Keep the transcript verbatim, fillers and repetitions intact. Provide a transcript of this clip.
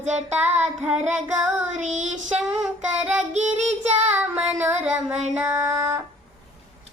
Jatadhara Gauri Shankara Girija ಮನೋರಮಣ.